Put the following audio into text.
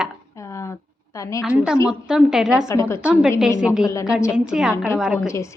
తనే అంత మొత్తం టెర్రస్ మొత్తం పెట్టేసింది, ఇక్కడి నుంచి అక్కడ వరకు. చేసి.